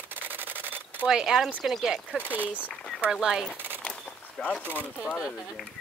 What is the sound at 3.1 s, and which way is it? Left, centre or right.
Speech, centre.